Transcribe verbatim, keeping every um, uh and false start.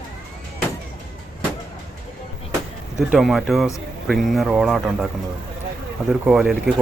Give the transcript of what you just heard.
ഇത് tomato spring റോളാട്ടോ ഉണ്ടാക്കുന്നത്. അതൊരു കോലയിലേക്ക്.